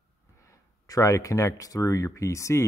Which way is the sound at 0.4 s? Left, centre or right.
Left.